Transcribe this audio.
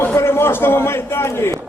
Переможному Майдані.